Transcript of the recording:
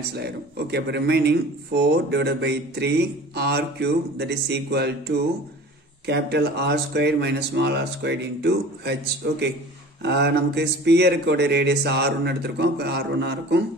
Cancel ஆயிரும். Okay, அப்போ remaining 4 divided by 3 r cube, that is equal to capital R square minus small r square into h. Okay, நமக்கு ஸ்பியருக்கோட radius R1 எடுத்திருக்கோம். அப்போ R1 இருக்கும்.